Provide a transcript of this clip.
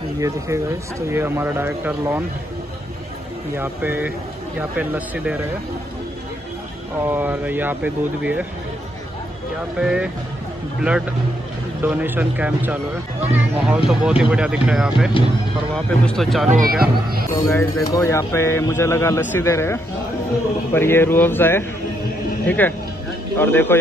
ये देखिए गाइस, तो ये हमारा डायरेक्टर लॉन, यहाँ पे लस्सी दे रहे हैं और यहाँ पे दूध भी है। यहाँ पे blood donation camp चालू है। माहौल तो बहुत ही बढ़िया दिख रहा है यहाँ पे, और वहाँ पे कुछ तो चालू हो गया। तो गाइस देखो यहाँ पे मुझे लगा लस्सी दे रहे हैं, पर ये रूह अफ़ज़ा है, ठीक है। और देखो।